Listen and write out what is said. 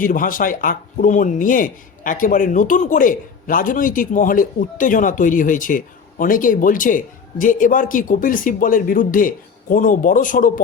ভাষায় আক্রমণ নিয়ে একেবারে নতুন করে রাজনৈতিক মহলে উত্তেজনা তৈরি হয়েছে। অনেকেই বলছে যে এবার কি কপিল সিব্বলের বিরুদ্ধে কোনো বড়সড়।